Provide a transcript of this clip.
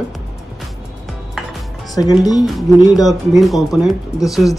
Secondly, you need a main component. This is